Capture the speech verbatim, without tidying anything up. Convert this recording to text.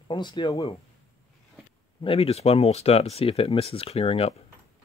Honestly, I will. Maybe just one more start to see if that mist is clearing up.